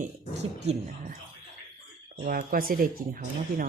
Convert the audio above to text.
คลิปกินนะคะ เพราะว่ากว่าสิได้กินเขาเนาะพี่น้อง